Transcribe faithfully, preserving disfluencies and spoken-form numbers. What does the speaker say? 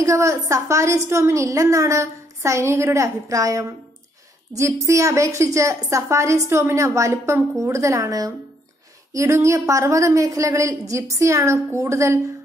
മികവ് സഫാരി സ്റ്റോമിനില്ലെന്നാണ് സൈനികരുടെ അഭിപ്രായം. ജിപ്സിയെ അപേക്ഷിച്ച് സഫാരി സ്റ്റോമിന് വലുപ്പം കൂടുതലാണ്. ഇടുങ്ങിയ പർവ്വത മേഖലകളിൽ ജിപ്സിയാണ് കൂടുതൽ.